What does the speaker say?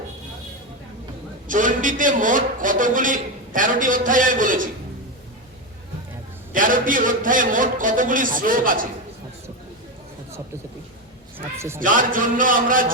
চণ্ডীতে মোট কতগুলি, 13টি অধ্যায় আমি বলেছি, 13টি অধ্যায়ে মোট কতগুলি শ্লোক আছে যার জন্য আমরা।